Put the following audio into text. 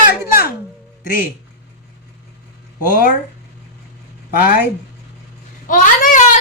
Wait lang. 3, 4, 5. O, ano yun?